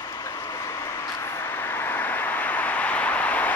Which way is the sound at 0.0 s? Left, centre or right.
Left.